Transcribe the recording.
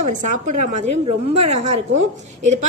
அவர் சாப்பிடுற மாதிரியும் ரொம்ப அழகா இருக்கும். இது.